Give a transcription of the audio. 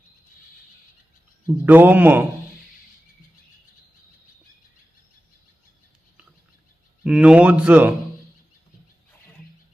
Dome, nose.